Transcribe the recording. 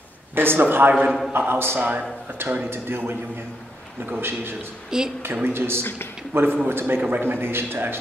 Instead of hiring an outside attorney to deal with union negotiations, can we just, what if we were to make a recommendation to actually